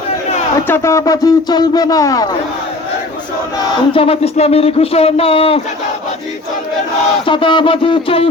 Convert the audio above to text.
চাঁদাবাজি চলবে না, জামাত ইসলামীর ঘোষণা, চাঁদাবাজি চলবে।